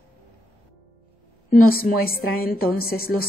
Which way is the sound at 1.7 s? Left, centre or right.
Left.